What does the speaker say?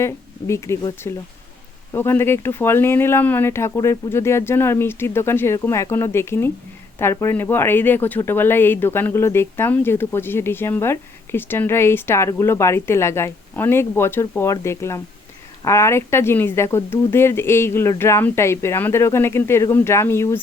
বিক্রি করছিল। ওখান থেকে একটু ফল নিয়ে নিলাম, মানে ঠাকুরের পুজো দেওয়ার জন্য। আর মিষ্টির দোকান সেরকম এখনও দেখিনি, তারপরে নেবো। আর এই দেখো, ছোটোবেলায় এই দোকানগুলো দেখতাম, যেহেতু 25শে ডিসেম্বর খ্রিস্টানরা এই স্টারগুলো বাড়িতে লাগায়, অনেক বছর পর দেখলাম। আর আরেকটা জিনিস দেখো, দুধের এইগুলো ড্রাম টাইপের, আমাদের ওখানে কিন্তু এরকম ড্রাম ইউজ।